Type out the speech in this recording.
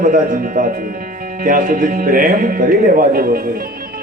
બધા જીવતા છે ત્યાં સુધી પ્રેમ કરી લેવા જેવો છે.